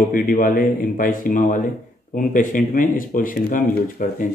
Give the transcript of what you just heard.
OPD वाले, emphysema वाले, तो उन पेशेंट में इस पोजीशन का हम यूज करते हैं।